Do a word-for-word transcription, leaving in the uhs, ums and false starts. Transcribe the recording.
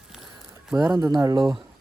വേറെ എന്തെന്നാ ഉള്ളൂ?